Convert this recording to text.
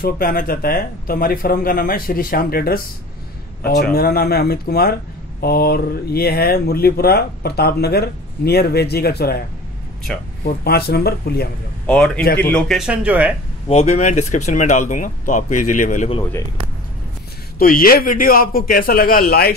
Shop पे आना चाहता है तो हमारी फर्म का नाम है श्री श्याम ट्रेडर्स। और मेरा नाम है अमित कुमार और ये है मुरलीपुरा प्रताप नगर नियर वेजी का चौराहा। अच्छा। और 5 नंबर पुलिया मतलब। और इनकी लोकेशन जो है वो भी मैं डिस्क्रिप्शन में डाल दूंगा, तो आपको इजीली अवेलेबल हो जाएगी। तो ये वीडियो आपको कैसा लगा, लाइक।